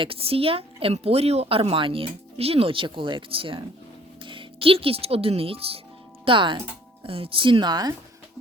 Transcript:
Колекція Emporio Armani. Жіноча колекція. Кількість одиниць та ціна.